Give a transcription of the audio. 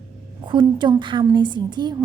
คุณจงทำในสิ่งที่หัว